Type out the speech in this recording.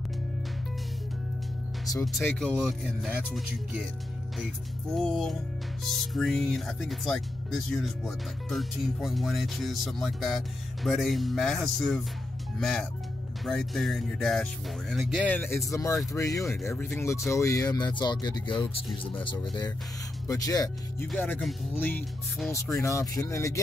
So take a look, and that's what you get. A full screen. I think it's like this unit is what, like 13.1 inches, something like that. But a massive map right there in your dashboard. And again, it's the Mark III unit. Everything looks OEM. That's all good to go. Excuse the mess over there. But yeah, you've got a complete full screen option. And again,